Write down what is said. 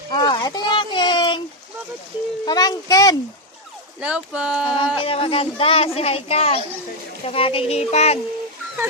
Oh, ito yung aking pamangkin. Hello po. Pamangkin na maganda, si Haika. Ito ang aking hipag.